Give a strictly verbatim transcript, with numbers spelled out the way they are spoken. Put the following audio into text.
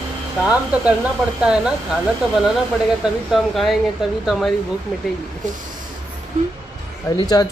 काम तो करना पड़ता है ना, खाना तो बनाना पड़ेगा, तभी तो हम खाएंगे, तभी तो हमारी भूख मिटेगी। अली चाचू।